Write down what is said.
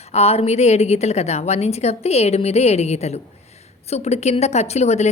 6 మీద 7 గీతలు కదా, 1 ఇంచ్ కప్పితే 7 మీద 7 గీతలు. సో ఇప్పుడు కింద ఖర్చులు వదిలే.